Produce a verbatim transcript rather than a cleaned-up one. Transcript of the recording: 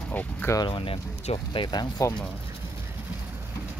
Ok luôn anh em. Chô, tay tán form rồi.